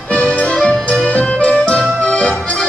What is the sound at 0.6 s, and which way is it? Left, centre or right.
Accordion, left.